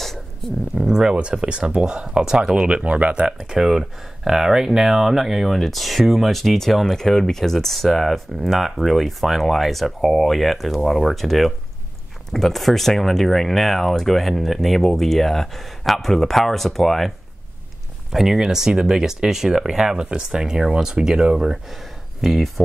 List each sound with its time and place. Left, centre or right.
0.0 s a sound: centre
0.7 s a sound: centre
1.3 s speech: centre
2.7 s speech: right
3.3 s speech: centre
18.1 s speech: centre
22.2 s speech: centre